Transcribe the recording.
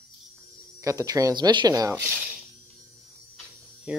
Got the transmission out. Here.